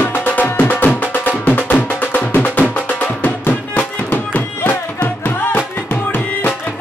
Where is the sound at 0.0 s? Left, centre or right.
Left.